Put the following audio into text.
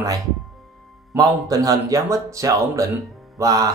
Này. Mong tình hình giá mít sẽ ổn định và.